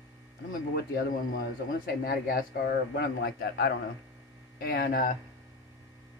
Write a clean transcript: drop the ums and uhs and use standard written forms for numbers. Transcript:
I don't remember what the other one was. I want to say Madagascar or one of them like that. I don't know. And